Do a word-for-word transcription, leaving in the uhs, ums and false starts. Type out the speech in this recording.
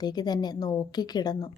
തന്നെ നോക്കിക്കിടന്നു.